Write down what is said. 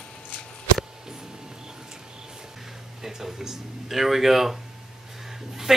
Can't tell this. There we go.